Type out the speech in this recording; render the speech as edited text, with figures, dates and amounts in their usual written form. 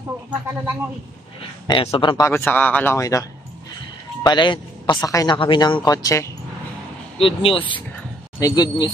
Sa kalalangoy. Ayan, sobrang pagod sa kakalangoy daw. Pala yun, pasakay na kami ng kotse. Good news. May good news.